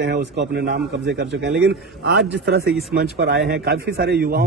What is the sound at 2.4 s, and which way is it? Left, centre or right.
A man's voice, right.